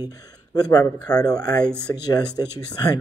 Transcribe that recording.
With Robert Picardo, I suggest that you sign